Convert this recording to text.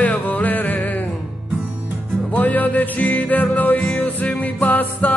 Io volere, voglio deciderlo io se mi basta.